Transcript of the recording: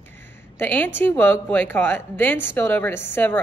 The anti-woke boycott then spilled over to several